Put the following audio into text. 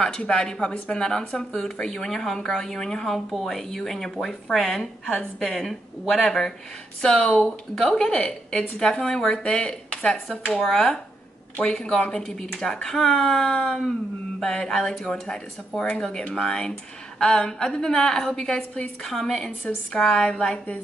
Not too bad. You probably spend that on some food for you and your homegirl, you and your homeboy, you and your boyfriend, husband, whatever. So go get it. It's definitely worth it. It's at Sephora, or you can go on fentybeauty.com, but I like to go inside to Sephora and go get mine. Other than that, I hope you guys please comment and subscribe, like this